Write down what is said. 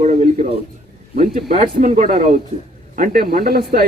కూడా వెలికి రావచ్చు, మంచి బ్యాట్స్మెన్ కూడా రావచ్చు. అంటే మండల స్థాయి.